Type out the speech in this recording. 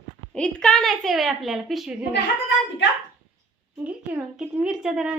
इतकं आणायचंय व्हय आपल्याला पिशवी घेऊन. मग काय हातात आणते का? घे की मग, किती मिरच्या तर.